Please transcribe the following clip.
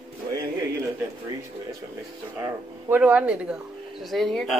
Well, in here, you know, that breezeway, that's what makes it so horrible. Where do I need to go? Just in here?